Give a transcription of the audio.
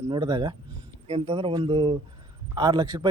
ನೋಡಿದಾಗ ಏನಂತಂದ್ರೆ ಒಂದು 6 ಲಕ್ಷ ರೂಪಾಯಿ.